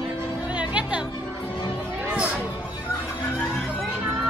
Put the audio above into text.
Over there, get them.